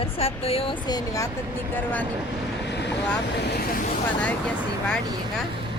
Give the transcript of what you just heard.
વરસાદ તો એવો છે, એની વાત જ નહીં કરવાની. તો આપણે નીચે પપ્પાને આવી ગયા છે વાડીએ કા.